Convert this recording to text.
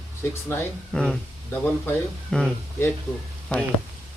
69 55 82. ಆಯ್ತು.